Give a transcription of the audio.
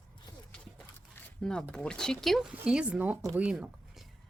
Наборчиків із новинок.